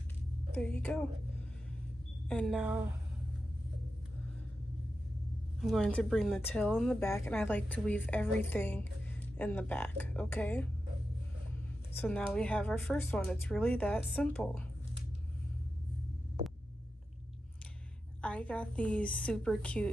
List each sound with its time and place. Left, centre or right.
0.6 s a woman's voice: centre
2.2 s a woman's voice: centre
5.6 s a woman's voice: centre
12.0 s a woman's voice: centre
18.2 s a woman's voice: centre